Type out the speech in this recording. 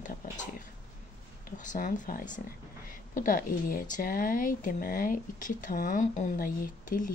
Tapacağıq. 90%-ni. Bu da eləyəcək, demək, 2,7 litr.